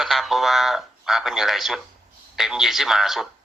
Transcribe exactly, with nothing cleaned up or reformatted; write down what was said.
ครับเพราะว่าอ่าเพิ่นอยากได้ชุดเต็มยี่สิบห้าชุด